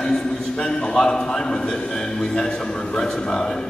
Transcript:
We spent a lot of time with it, and we had some regrets about it.